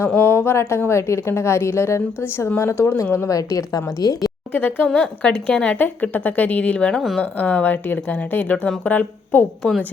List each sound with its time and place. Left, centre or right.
0.2 s a woman's voice: left
3.2 s a woman's voice: left
4.5 s speech: left
4.9 s a woman's voice: centre
5.7 s speech: left
6.9 s a woman's voice: centre
7.2 s speech: left